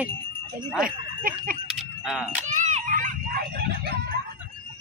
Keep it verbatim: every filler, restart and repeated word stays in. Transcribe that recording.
Ha? Ah.